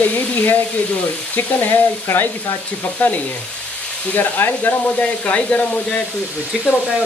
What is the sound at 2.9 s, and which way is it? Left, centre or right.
Frying, left.